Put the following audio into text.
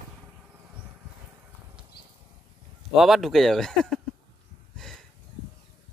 ও আবার ঢুকে যাবে।